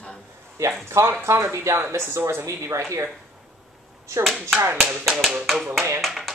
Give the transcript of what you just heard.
Yeah, Connor be down at Mrs. Orr's and we'd be right here. Sure, we can chat and everything over land.